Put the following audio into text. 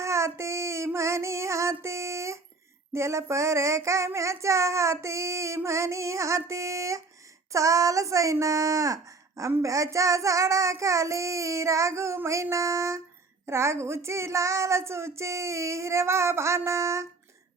हाती म्हणी हाती, दिल परकाम्याच्या हाती म्हणी हाती. चाल सैना आंब्याच्या झाडाखाली राघू मैना, राघूची लाल चुची हिरवा बाणा.